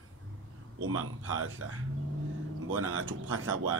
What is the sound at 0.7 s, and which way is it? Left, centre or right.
Speech, right.